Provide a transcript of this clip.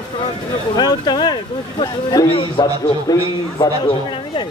Please বাহ্য, please বাহ্য।